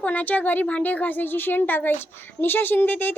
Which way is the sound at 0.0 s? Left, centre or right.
Centre.